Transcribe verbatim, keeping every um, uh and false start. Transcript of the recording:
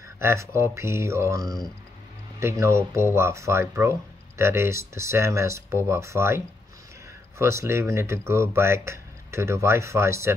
F R P on Tecno Pova five Pro, that is the same as Pova five. Firstly, we need to go back to the Wi-Fi setting.